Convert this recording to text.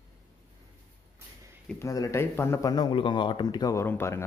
இப்போ நான் அதில் டைப் பண்ண பண்ண உங்களுக்கு அங்கே ஆட்டோமேட்டிக்காக வரும் பாருங்கள்.